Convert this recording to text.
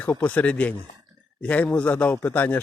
Посередині. Я йому задав питання.